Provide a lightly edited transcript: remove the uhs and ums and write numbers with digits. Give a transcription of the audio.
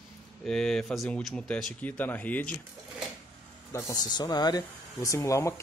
Fazer um último teste aqui, tá na rede da concessionária. Vou simular uma